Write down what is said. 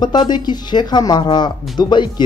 बता दें कि शेखा माहरा दुबई के